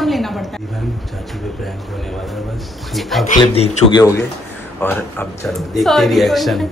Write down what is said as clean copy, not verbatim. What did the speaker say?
लेना पड़ता है। चाची पे प्रैंक होने वाला है बस, आप क्लिप देख चुके होगे और अब चलो देखते रिएक्शन।